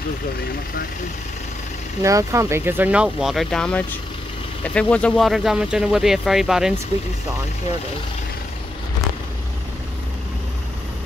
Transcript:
Those are the rain affecting. No, it can't be, because they're not water damage. If it was a water damage, then it would be a very bad and squeaky sound. Here it is.